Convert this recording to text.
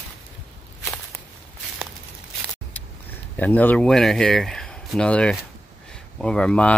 Got another winner here. Another one of our